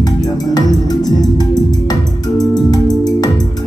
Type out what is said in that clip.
Got my little tent.